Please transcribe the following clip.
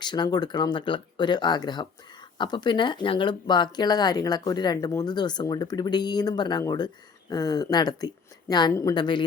ഭക്ഷണം കൊടുക്കണം എന്നൊക്കെ ഒരു ആഗ്രഹം. അപ്പോൾ പിന്നെ ഞങ്ങൾ ബാക്കിയുള്ള കാര്യങ്ങളൊക്കെ ഒരു 2-3 ദിവസം കൊണ്ട് പിടിപിടീന്നും പറഞ്ഞ് അങ്ങോട്ട് നടത്തി. ഞാൻ മുണ്ടംവേലി.